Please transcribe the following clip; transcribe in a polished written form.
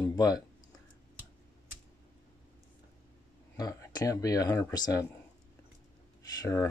But I can't be 100% sure.